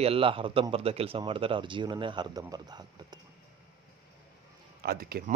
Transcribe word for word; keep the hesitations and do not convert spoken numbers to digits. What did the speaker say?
ಎಲ್ಲ ಅರ್ಧಂಬರ್ಧ ಕೆಲಸ ಮಾಡ್ತಾರೆ, ಅವ್ರ ಜೀವನನೇ ಅರ್ಧಂಬರ್ಧ ಆಗ್ಬಿಡುತ್ತೆ. ಅದಕ್ಕೆ.